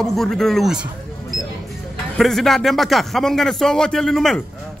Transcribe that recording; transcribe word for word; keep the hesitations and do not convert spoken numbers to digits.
Bu góor bi dina la wuy si. Président Demba Ka, xamoon nga ne soo wootee li nu mel.